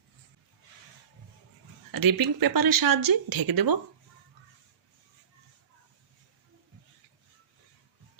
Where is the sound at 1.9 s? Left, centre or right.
Right.